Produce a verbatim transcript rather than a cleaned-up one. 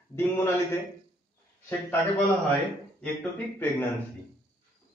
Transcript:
ডিম্বনালীতে, সে তাকে বলা হয় একটোপিক প্রেগন্যান্সি।